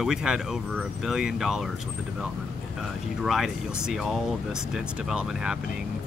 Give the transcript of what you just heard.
We've had over $1 billion worth of development. If you ride it, you'll see all of this dense development happening.